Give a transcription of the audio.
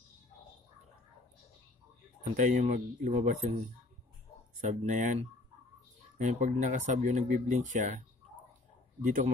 Antayin nyo lumabas yung sub na yan. Ngayon pag nakasub yun, nagbi-blink siya. Dito.